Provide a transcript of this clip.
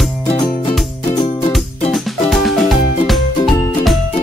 (no speech)